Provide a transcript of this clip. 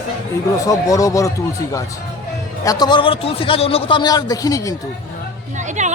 এইগুলো সব বড় বড় তুলসী গাছ। এত বড় বড় তুলসী গাছ অন্য কোথাও আমি আর দেখিনি কিন্তু। না, এটা।